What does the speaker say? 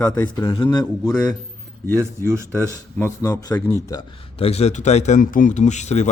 Tej sprężyny u góry jest już też mocno przegnita. Także tutaj ten punkt musi sobie